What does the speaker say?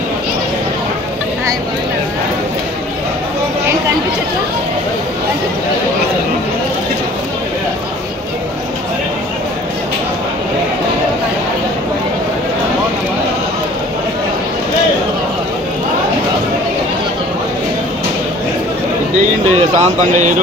ఏం కనిపించట్లా? ఇదేయండి శాంతంగా.